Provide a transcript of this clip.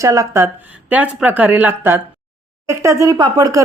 लागतात त्याच प्रकारे लागतात. एकटा जरी पापड.